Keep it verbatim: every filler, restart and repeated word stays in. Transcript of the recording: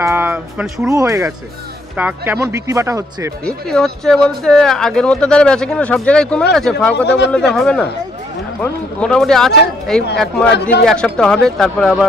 মানে শুরু হয়ে গেছে, তা কেমন বিক্রি বাটা হচ্ছে? বিক্রি হচ্ছে বলতে আগের মতো তার বেচা কিনা সব জায়গায় কমে গেছে, ফাও কথা বললে তো হবে না। এখন মোটামুটি আছে, এই এক মাস দিন এক সপ্তাহ হবে, তারপরে আবার।